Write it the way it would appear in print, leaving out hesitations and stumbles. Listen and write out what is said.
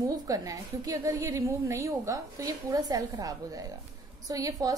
Remove करना है, क्योंकि अगर ये रिमूव नहीं होगा तो ये पूरा सेल खराब हो जाएगा। सो ये फर्स्ट।